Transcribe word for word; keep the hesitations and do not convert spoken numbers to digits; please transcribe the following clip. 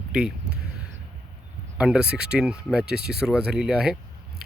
T under sixteen मॅचेसची सुरुवात झालेली आहे.